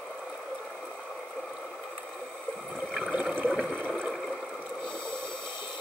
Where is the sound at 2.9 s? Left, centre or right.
Centre.